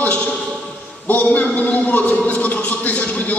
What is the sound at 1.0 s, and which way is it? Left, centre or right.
A man's voice, left.